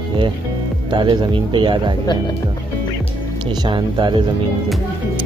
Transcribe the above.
ये तारे ज़मीन पे याद आ गया मेरे को, ईशान तारे ज़मीन के।